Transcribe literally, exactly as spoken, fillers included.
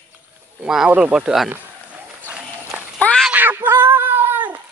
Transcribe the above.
Ngawur lho podokan. Ah, kabur.